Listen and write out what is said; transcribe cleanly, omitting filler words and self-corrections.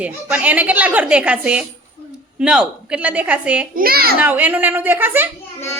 પણ એને કેટલા ઘર દેખાશે? 9. કેટલા દેખાશે? 9. એનું ને એનું દેખાશે?